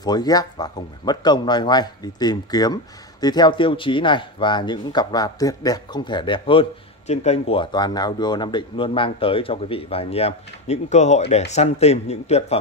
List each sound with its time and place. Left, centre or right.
0.0 s speech: centre